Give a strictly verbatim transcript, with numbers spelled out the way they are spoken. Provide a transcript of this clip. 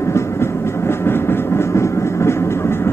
(no speech)